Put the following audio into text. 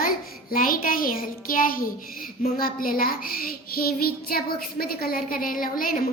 Light आहे, हलकी आहे. मग आपल्याला हेवीच्या बॉक्समध्ये कलर करायला लावलाय ना मग.